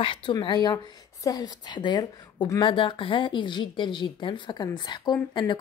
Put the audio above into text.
لاحظتوا معايا سهل في التحضير وبمذاق هائل جدا جدا، فكنصحكم انكم.